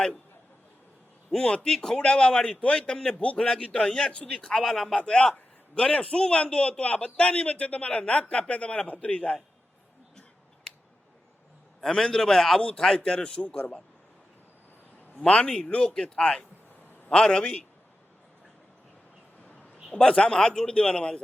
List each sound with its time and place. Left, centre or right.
1.3 s a man's voice: centre
11.8 s a man's voice: centre
15.3 s a man's voice: left
20.0 s a man's voice: centre